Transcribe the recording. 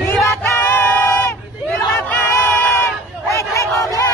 ¡Y va a caer! ¡Y va a caer! ¡Este gobierno!